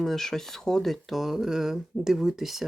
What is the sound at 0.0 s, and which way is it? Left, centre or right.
Speech, centre.